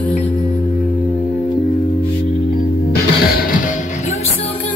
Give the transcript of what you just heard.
You're so.